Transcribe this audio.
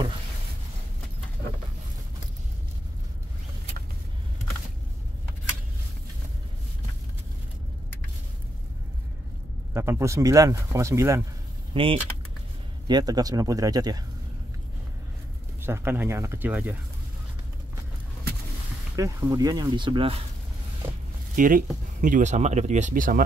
89,9. Ini dia tegak 90 derajat ya. Usahakan hanya anak kecil aja. Oke, kemudian yang di sebelah kiri ini juga sama, dapat USB sama.